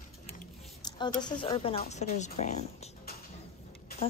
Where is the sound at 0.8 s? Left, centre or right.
Centre.